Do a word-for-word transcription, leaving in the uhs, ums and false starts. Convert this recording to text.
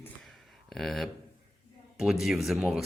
Е, плодів зимових.